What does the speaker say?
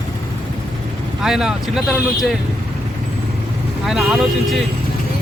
ఆయన చిన్నతనం నుంచే ఆయన ఆలోచించి.